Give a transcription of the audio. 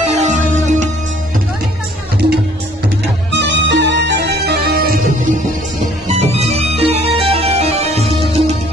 (no speech)